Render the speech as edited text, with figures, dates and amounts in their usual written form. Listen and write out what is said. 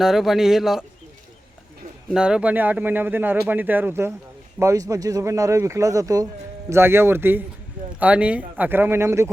नारळ पाणी 8 महिन्यामध्ये नारळ पाणी तयार होतं. 22-25 रुपये नारळ विकला जातो जाग्यावरती आणि 11 महिन्यामध्ये.